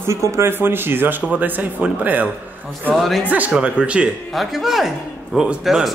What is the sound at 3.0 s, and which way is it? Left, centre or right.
Speech, centre.